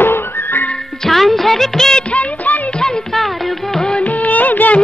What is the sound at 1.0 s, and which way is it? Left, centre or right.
Music, centre.